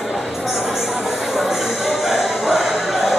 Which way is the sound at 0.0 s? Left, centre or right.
Centre.